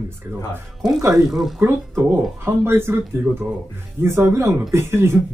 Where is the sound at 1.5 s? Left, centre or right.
Right.